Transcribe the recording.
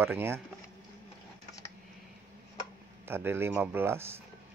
Tadi 15.